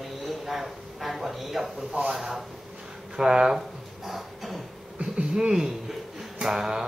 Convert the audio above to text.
นี้นานนานกว่านี้กับคุณพ่อนะครับ ครับ สา